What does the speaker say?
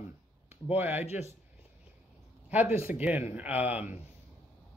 Boy, I just had this again.